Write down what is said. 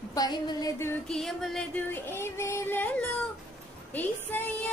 భయము లేదు, గియము లేదు ఏ వేళలో యేసయ్య.